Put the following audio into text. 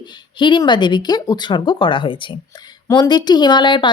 হিড়িম্বা দেবীকে উৎসর্গ করা হয়েছে। মন্দিরটি হিমালয়ের